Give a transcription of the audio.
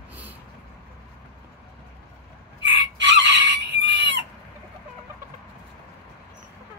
(no speech)